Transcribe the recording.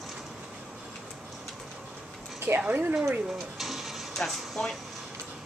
Okay, I don't even know where you are. That's the point.